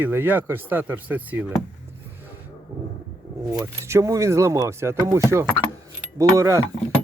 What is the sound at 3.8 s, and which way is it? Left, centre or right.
Speech, right.